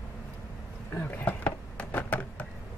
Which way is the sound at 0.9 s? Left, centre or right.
Left.